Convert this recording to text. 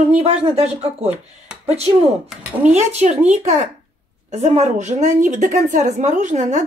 Неважно даже какой. Почему? У меня черника замороженная, не до конца размороженная, она